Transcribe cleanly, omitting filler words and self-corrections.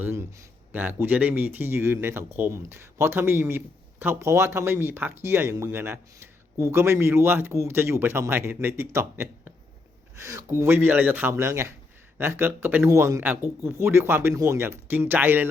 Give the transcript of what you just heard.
มึงนะกูจะได้มีที่ยืนในสังคม เพราะว่าถ้าไม่มีพรรคเหี้ยอย่างมึงอะนะ กูก็ไม่มีรู้ว่ากูจะอยู่ไปทำไมใน TikTok เนี่ย กูไม่มีอะไรจะทำแล้วไง นะก็เป็นห่วงอ่ะกูพูดด้วยความเป็นห่วงอย่างจริงใจเลยนะ